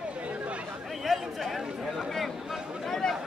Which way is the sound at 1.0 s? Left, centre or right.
Centre.